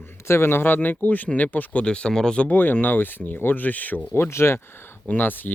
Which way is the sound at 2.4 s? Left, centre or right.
Left.